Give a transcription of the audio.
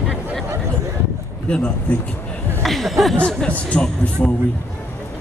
You're not thinking. Let's talk before we.